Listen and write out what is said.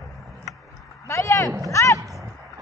Maïem, halte!